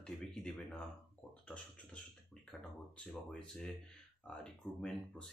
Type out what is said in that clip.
দেবে কি দেবে না, কতটা স্বচ্ছতার সাথে পরীক্ষাটা হচ্ছে বা হয়েছে, আর রিক্রুটমেন্ট।